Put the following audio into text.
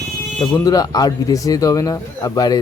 তা বন্ধুরা, আর বিদেশে যেতে হবে না, আর বাইরে।